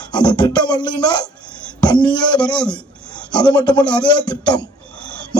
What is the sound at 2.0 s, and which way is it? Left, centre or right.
Beatboxing, centre.